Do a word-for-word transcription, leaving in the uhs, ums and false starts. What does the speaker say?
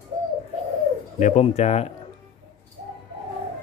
เดี๋ยวผมจะ